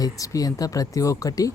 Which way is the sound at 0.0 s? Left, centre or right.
Left.